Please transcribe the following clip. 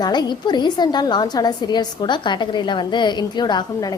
இப்போ ரீசெண்டாக லான்ச் ஆன சீரியல்ஸ் கூட கேட்டகரியில் வந்து இன்க்ளூட் ஆகும்னு நினைக்கிறேன்.